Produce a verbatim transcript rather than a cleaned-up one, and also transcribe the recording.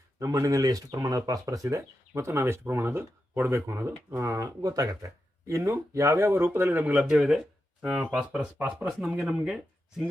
ನಮ್ಮ ಮಣ್ಣಿನಲ್ಲಿ ಎಷ್ಟು ಪ್ರಮಾಣದ ಫಾಸ್ಫರಸ್ ಇದೆ ಮತ್ತು ನಾವು ಎಷ್ಟು ಪ್ರಮಾಣದ ಕೊಡಬೇಕು ಅನ್ನೋದು ಆ, ಗೊತ್ತಾಗತ್ತೆ. ಇನ್ನು ಯಾವ್ಯಾವ ರೂಪದಲ್ಲಿ ನಮಗೆ ಲಭ್ಯವಿದೆ ಫಾಸ್ಫರಸ್? ಫಾಸ್ಫರಸ್ ನಮಗೆ ನಮಗೆ ಸಿಂಗಲ್.